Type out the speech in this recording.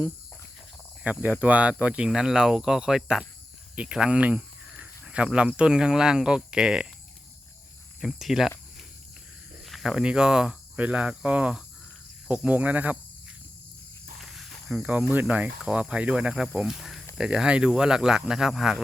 ครับเดี๋ยวตัวกิ่งนั้นเราก็ค่อยตัดอีกครั้งหนึ่ง ครับลำต้นข้างล่างก็แก่ เต็มที่แล้ว ครับอันนี้ก็เวลาก็6 โมงแล้วนะครับ มันก็มืดหน่อยขออภัยด้วยนะครับผมแต่จะให้ดูว่าหลักๆนะครับหาก